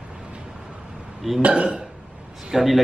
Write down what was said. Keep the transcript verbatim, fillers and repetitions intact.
Ini sekali lagi.